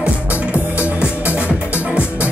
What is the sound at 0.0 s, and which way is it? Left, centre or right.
Music, right.